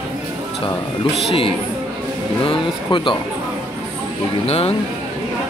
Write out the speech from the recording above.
자, 루시, 여기는 스콜더, 여기는.